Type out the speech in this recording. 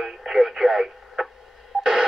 JJ.